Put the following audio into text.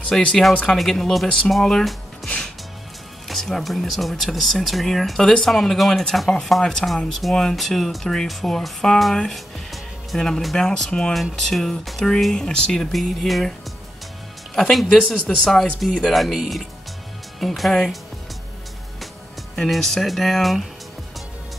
So you see how it's kind of getting a little bit smaller? Let's see if I bring this over to the center here. So this time I'm gonna go in and tap off 5 times. 1, 2, 3, 4, 5. And then I'm gonna bounce 1, 2, 3, and see the bead here. I think this is the size bead that I need. Okay. And then set down.